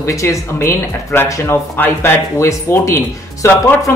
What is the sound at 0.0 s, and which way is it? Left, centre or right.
Speech, left.